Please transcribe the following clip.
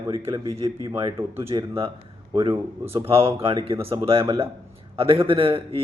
ഒരിക്കലും BJPയുമായിട്ട് ഒത്തുചേരുന്ന ഒരു സ്വഭാവം കാണിക്കുന്ന സമുദായമല്ല. അദ്ദേഹത്തിന് ഈ